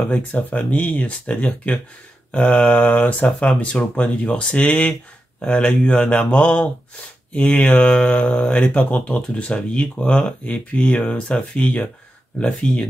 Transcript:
Avec sa famille, c'est-à-dire que sa femme est sur le point de divorcer, elle a eu un amant et elle n'est pas contente de sa vie, quoi. Et puis sa fille, la fille.